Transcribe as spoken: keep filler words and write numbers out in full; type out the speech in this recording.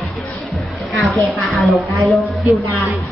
อ่าโอเคค่ะเอาลงได้ลงอยู่นาน